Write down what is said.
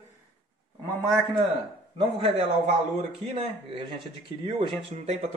Uma máquina, não vou revelar o valor aqui, né? A gente adquiriu, a gente não tem patrocínio.